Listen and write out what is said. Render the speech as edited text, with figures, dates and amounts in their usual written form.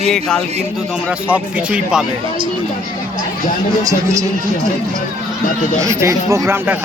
দিয়ে কাল কিন্তু তোমরা সব কিছুই পাবে। স্টেজ প্রোগ্রামটা।